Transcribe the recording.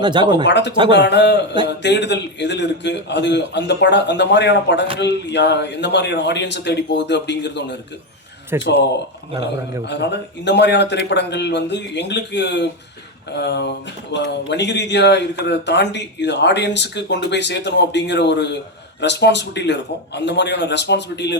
அப்போ படத்துக்கு உண்டான தேடுதல் எதில் இருக்கு, அது அந்த படம் அந்த மாதிரியான படங்கள் எந்த மாதிரியான ஆடியன்ஸை தேடி போகுது அப்படிங்கிறது ஒன்று இருக்கு. ஸோ அதனால இந்த மாதிரியான திரைப்படங்கள் வந்து எங்களுக்கு வணிக ரீதியாக இருக்கிறத தாண்டி இது ஆடியன்ஸுக்கு கொண்டு போய் சேர்த்தணும் அப்படிங்கிற ஒரு ரெஸ்பான்சிபிலிட்டியில் இருக்கும். அந்த மாதிரியான ரெஸ்பான்சிபிலிட்டியில்.